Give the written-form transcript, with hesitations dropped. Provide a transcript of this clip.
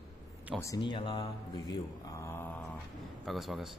Oh, sini ialah review. Ah, bagus bagus.